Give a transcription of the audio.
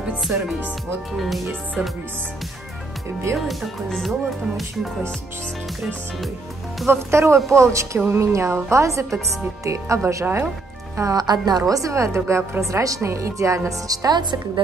Любит сервиз. Вот у меня есть сервиз. Белый такой, с золотом, очень классический, красивый. Во второй полочке у меня вазы под цветы. Обожаю. Одна розовая, другая прозрачная, идеально сочетаются, когда